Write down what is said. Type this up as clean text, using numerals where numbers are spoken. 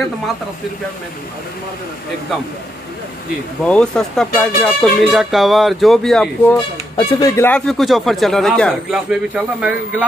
तो मात्र 80 रुपया में मैं दूंगा एकदम जी। बहुत सस्ता प्राइस में आपको मिल रहा कवर जो भी आपको। अच्छा, तो गिलास में कुछ ऑफर चल रहा था क्या? गिलास में भी चल रहा, मैं गिलास।